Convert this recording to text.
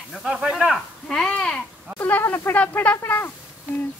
ᱱᱮᱛᱟᱨ ᱥᱟᱭ ᱱᱟ? ᱦᱮᱸ᱾ ᱛᱩᱞᱮ ᱦᱟᱱᱮ ᱯᱷᱮᱰᱟ, ᱯᱷᱮᱰᱟ, ᱯᱷᱮᱰᱟ᱾